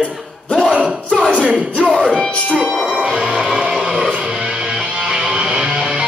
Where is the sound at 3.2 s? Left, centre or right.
Centre.